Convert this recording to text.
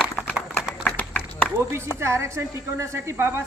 ओबीसीचं आरक्षण टिकवण्यासाठी बाबा.